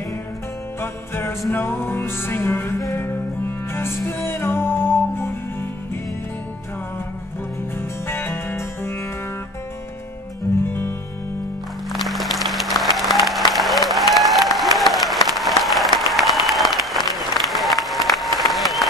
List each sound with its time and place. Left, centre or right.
0.7 s music: left
8.1 s music: left
10.7 s music: left
11.9 s music: centre
13.5 s applause: centre